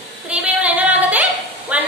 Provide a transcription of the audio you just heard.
3 by 1 என்னவாகுது? 1.